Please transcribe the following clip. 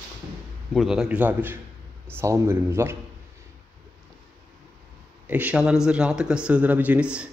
Burada da güzel bir salon bölümümüz var. Eşyalarınızı rahatlıkla sığdırabileceğiniz.